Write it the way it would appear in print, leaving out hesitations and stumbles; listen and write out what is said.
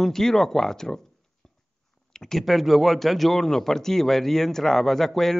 Un tiro a quattro, che per due volte al giorno partiva e rientrava da quella.